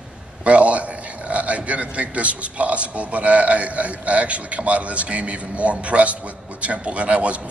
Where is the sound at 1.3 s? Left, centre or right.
Right.